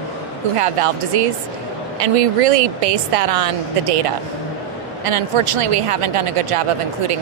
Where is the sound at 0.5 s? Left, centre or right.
Right.